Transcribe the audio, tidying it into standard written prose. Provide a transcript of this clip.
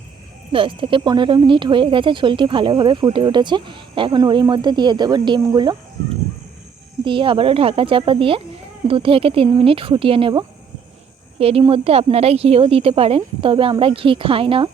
10 থেকে 15 মিনিট হয়ে গেছে, ঝোলটি ভালোভাবে ফুটে উঠেছে। এখন ওরই মধ্যে দিয়ে দেবো ডিমগুলো। দিয়ে আবারও ঢাকা চাপা দিয়ে 2 থেকে 3 মিনিট ফুটিয়ে নেব। এরই মধ্যে আপনারা ঘিও দিতে পারেন, তবে আমরা ঘি খাই না।